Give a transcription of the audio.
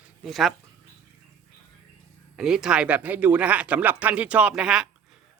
นี่ครับ อันนี้ถ่ายแบบให้ดูนะฮะสำหรับท่านที่ชอบนะฮะ